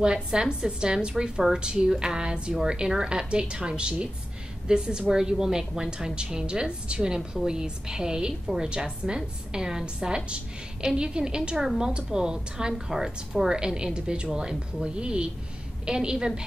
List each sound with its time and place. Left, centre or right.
0.0 s a woman's voice: centre